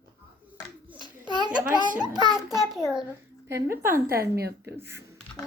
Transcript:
Ben de pembe Yavaş yavaş. Panter yapıyorum. Pembe panter mi yapıyorsun?